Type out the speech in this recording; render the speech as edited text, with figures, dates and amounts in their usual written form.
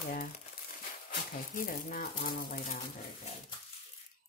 Yeah. Okay, he does not want to lay down very good.